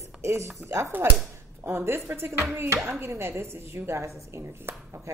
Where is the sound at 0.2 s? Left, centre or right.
Right.